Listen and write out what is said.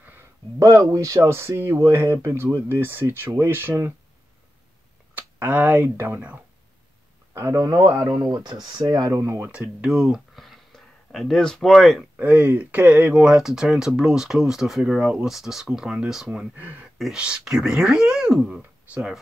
But we shall see what happens with this situation. I don't know. I don't know. I don't know what to say. I don't know what to do. At this point, hey, KA gonna have to turn to Blue's Clues to figure out what's the scoop on this one. Scooby-Doo. Sorry.